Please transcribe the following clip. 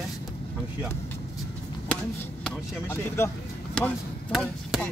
ہمشیا۔ ہمشی، ہمشی۔ ہمشی۔